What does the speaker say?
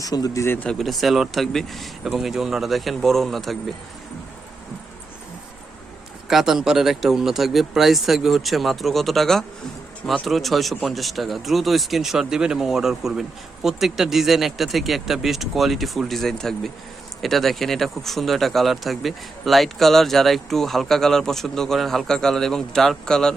সুন্দর ডিজাইন থাকবে। এটা সালোয়ার থাকবে এবং এই যে ওড়নাটা দেখেন, বড় ওড়না থাকবে, কাতান পাড়ের একটা ওড়না থাকবে। প্রাইস থাকবে হচ্ছে মাত্র কত টাকা? মাত্র 650 টাকা। দ্রুত স্ক্রিনশট দিবেন এবং অর্ডার করবেন। প্রত্যেকটা ডিজাইন একটা থেকে একটা best quality full design থাকবে। এটা দেখেন, এটা খুব সুন্দর একটা কালার থাকবে, লাইট কালার। যারা একটু হালকা কালার পছন্দ করেন, হালকা কালার এবং ডার্ক কালার।